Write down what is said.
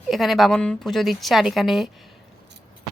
এখানে বামন পুজো দিচ্ছে, আর এখানে।